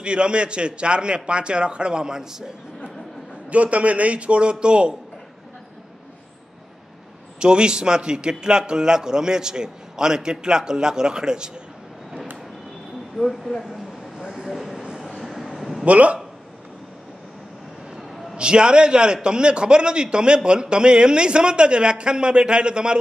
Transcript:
રમે છે, 4 ને 5 રખડવા માંડશે, જો તમે નહીં છોડો તો. 24માંથી કેટલા કલાક રમે છે અને કેટલા કલાક રખડે છે? બોલો. જ્યારે જ્યારે તમને ખબર નથી, તમે એમ નહીં સમજતા કે વ્યાખ્યાનમાં બેઠા એટલે તમારું.